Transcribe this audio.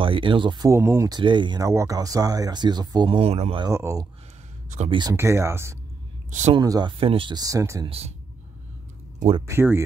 And it was a full moon today, and I walk outside, I see it's a full moon. I'm like, uh-oh, it's going to be some chaos. Soon as I finish the sentence with a period,